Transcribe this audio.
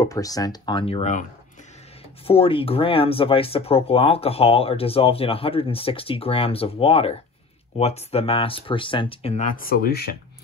Percent on your own. 40 grams of isopropyl alcohol are dissolved in 160 grams of water. What's the mass percent in that solution?